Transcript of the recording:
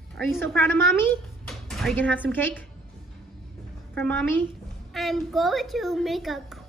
Are you so proud of mommy? Are you gonna have some cake for mommy? I'm going to make a